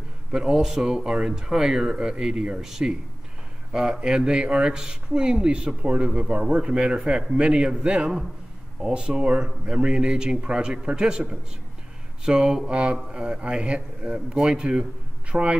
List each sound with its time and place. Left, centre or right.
0.3 s speech: centre